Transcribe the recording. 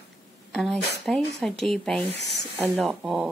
And I suppose I do base a lot of